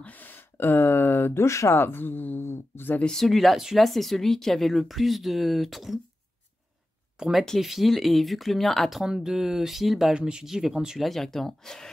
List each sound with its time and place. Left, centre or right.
0.0 s speech: left
3.1 s speech: centre
7.2 s speech: centre